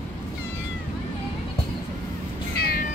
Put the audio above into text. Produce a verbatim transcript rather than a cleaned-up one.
(no speech)